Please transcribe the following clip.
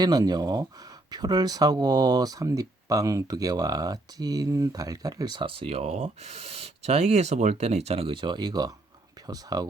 는요, 표를 사고 삼립빵 두 개와 찐 달걀을 샀어요. 자, 여기에서 볼 때는 있잖아, 그죠? 이거 표 사고.